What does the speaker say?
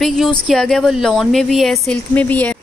Use किया गया वो लॉन में भी है, सिल्क में भी है।